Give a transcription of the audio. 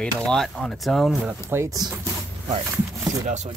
Weighed a lot on its own without the plates. All right, let's see what else we